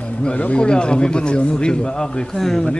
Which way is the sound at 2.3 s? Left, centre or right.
Centre.